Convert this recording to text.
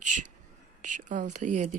3, 6, 7.